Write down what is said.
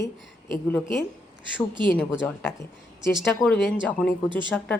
এগুলোকে শুকিয়ে নেব জলটাকে। চেষ্টা করবেন যখন এই কচুর শাকটা।